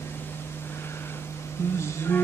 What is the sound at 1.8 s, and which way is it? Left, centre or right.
Music, left.